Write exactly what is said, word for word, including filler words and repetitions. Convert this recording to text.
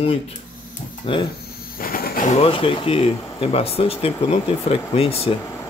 Muito, né? É lógico aí que tem bastante tempo que eu não tenho frequência.